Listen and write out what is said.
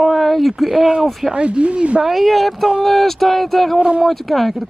Je QR of je ID niet bij je hebt, dan sta je tegenwoordig mooi te kijken.